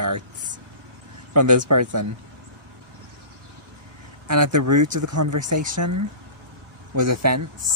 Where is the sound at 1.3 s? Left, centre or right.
Right.